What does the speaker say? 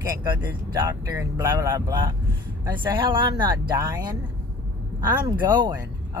Can't go to this doctor and blah, blah, blah. I said, hell, I'm not dying. I'm going.